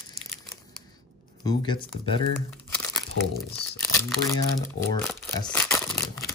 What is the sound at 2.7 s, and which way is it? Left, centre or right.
Crumpling, centre.